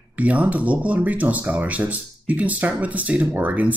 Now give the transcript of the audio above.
Beyond local and regional scholarships, you can start with the state of Oregon's